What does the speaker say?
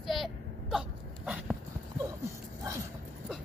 Set, go.